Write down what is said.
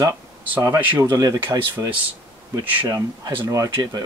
Up. So I've actually ordered a leather case for this, which hasn't arrived yet, but